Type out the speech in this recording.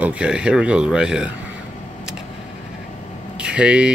Okay, here it goes right here. K.